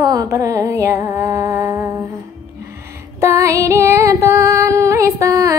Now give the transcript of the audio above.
Perya. Tai dia tan.